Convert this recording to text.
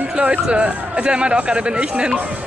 Leute, der meint auch gerade, bin ich ein.